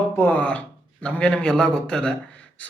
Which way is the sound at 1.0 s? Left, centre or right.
Centre.